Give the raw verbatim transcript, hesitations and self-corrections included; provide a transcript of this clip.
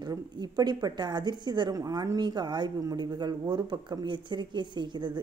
இப்படிப்பட்ட அதிர்ச்சி தரும் ஆன்மீக ஆய்வு முடிவுகள் ஒரு பக்கம் எச்சரிக்கை செய்கிறது.